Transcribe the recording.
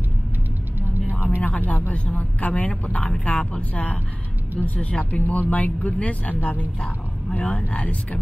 Hindi na kami nakalabas naman kami. Napunta kami kahapon dun sa shopping mall. My goodness, ang daming tao. Ngayon, aalis kami.